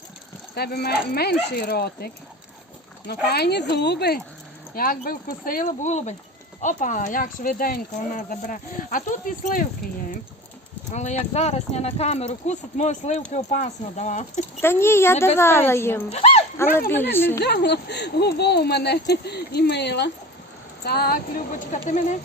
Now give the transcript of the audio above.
У тебе менший ротик. Ну, файні зуби. Як би вкусило, було би. Опа, як швиденько вона забере. А тут і сливки є. Але як зараз я на камеру кусить, може, сливки опасно давати. Та ні, я давала їм, але Мама мене не більше. взяла, губу у мене і мила. Так, Любочка, ти мене.